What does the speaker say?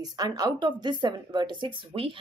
And out of these 7 vertices, we